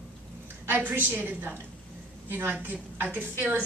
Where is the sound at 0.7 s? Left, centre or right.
Right.